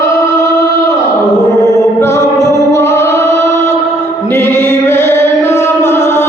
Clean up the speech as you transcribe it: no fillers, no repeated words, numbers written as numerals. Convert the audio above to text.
ఓ ప్రభువా, నీవే నా.